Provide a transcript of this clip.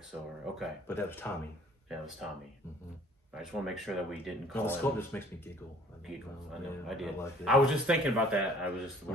Or okay. But that was Tommy. Yeah, it was Tommy. Mm-hmm. I just want to make sure that we didn't call him. The sculpt just makes me giggle. Giggle. I know. I did. I like it. I was just thinking about that. I was just.